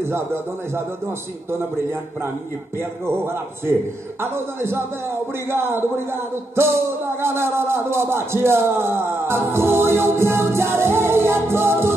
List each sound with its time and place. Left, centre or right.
0.0 s a man's voice: right